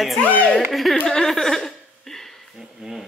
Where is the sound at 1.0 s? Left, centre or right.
Centre.